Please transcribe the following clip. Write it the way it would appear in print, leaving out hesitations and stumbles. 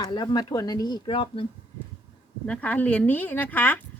แล้วมาทวนอันนี้อีกรอบนึง นะคะเหรียญนี้นะคะ